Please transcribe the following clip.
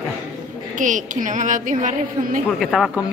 Que no me ha dado tiempo a responder. Porque estabas conmigo.